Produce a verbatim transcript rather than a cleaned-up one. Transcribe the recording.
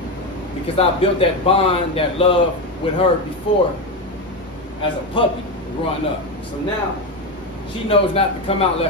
Because I built that bond, that love with her before as a puppy growing up. So now she knows not to come out unless